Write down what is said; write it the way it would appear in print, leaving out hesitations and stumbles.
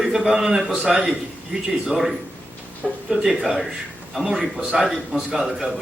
Певно, не посадять, лічать зорі. То ти кажеш, а може, й посадять москалика.